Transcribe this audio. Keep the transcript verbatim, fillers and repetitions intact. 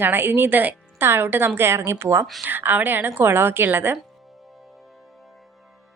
കാണാം. ഇനി ഇത് താഴോട്ട് നമുക്ക് ഇറങ്ങിപ്പോവാം. അവിടെയാണ് കുളമൊക്കെ ഉള്ളത്.